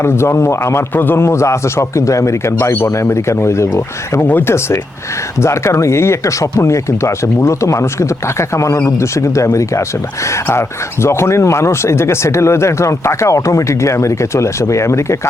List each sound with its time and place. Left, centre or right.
0.0 s a man's voice: left
4.3 s a man's voice: left
11.0 s speech: left